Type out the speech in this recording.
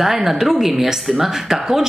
Daje na drugim mjestima također.